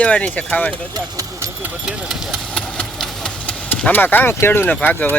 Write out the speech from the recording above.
દેવાની છે ખાવાની. આમાં કાં ખેડૂને ભાગે.